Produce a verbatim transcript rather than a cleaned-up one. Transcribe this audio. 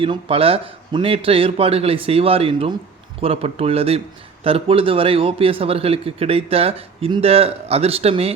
பல முன்னேற்ற ஏற்பாடுகளை செய்வார் என்றும் கூறப்பட்டுள்ளது. தற்பொழுது வரை ஓபிஎஸ் அவர்களுக்கு கிடைத்த இந்த அதிர்ஷ்டமே.